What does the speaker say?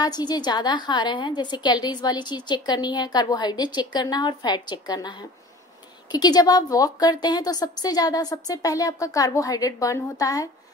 चीज़ें ज़्यादा खा रहे हैं, जैसे कैलोरीज वाली चीज़ चेक करनी है, कार्बोहाइड्रेट चेक करना है और फैट चेक करना है। क्योंकि जब आप वॉक करते हैं तो सबसे पहले आपका कार्बोहाइड्रेट बर्न होता है।